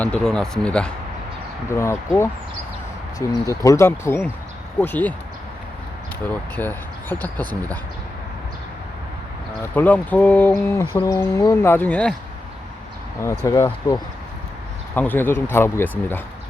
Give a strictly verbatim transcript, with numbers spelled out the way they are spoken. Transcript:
만들어 놨습니다. 만들어 놨고 지금 이제 돌단풍 꽃이 이렇게 활짝 폈습니다. 아, 돌단풍 효능은 나중에 어, 제가 또 방송에도 좀 다뤄보겠습니다.